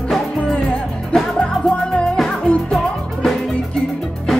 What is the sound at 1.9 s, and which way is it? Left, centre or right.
Music, centre.